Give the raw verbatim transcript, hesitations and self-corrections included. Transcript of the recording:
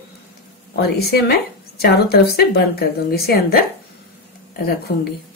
और इसे मैं चारों तरफ से बंद कर दूंगी, इसे अंदर रखूंगी।